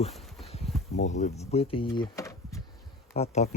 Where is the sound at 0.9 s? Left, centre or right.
Left.